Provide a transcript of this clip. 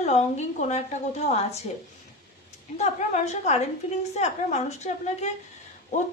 Longing কোনো একটা কোথাও আছে। কিন্তু আপনার মানুষের কারেন্ট ফিলিংসে আপনার মানুষটি আপনাকে।